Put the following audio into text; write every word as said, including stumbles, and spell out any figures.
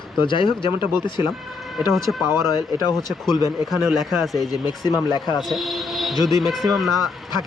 তো যাই হোক, যেমনটা বলতেছিলাম, এটা হচ্ছে পাওয়ার অয়েল, এটাও হচ্ছে খুলবেন, এখানেও লেখা আছে, এই যে ম্যাক্সিমাম লেখা আছে। যদি ম্যাক্সিমাম না থাকে।